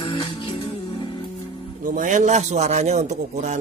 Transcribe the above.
Lumayan lah suaranya untuk ukuran.